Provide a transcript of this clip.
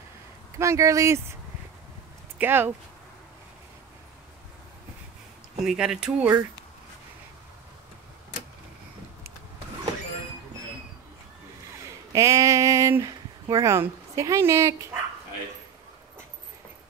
Come on, girlies. Let's go. We got a tour. And we're home. Say hi, Nick. Hi.